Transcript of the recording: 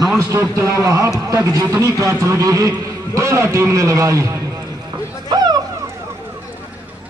Non stop चला हुआ, अब तक जितनी कैच लगी है दोनों टीम ने लगाई।